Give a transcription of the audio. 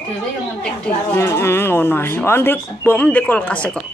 Dhewe yo ngentik dhewe. Heeh, ngono ae. Oh, ndek mbok ndek kulkas kok.